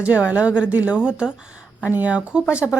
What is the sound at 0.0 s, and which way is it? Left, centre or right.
A woman's voice, centre.